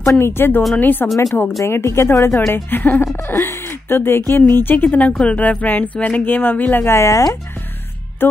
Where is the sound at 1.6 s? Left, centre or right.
Left.